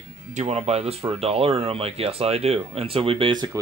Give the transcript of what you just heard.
Do you want to buy this for $1? And I'm like, yes, I do. And so we basically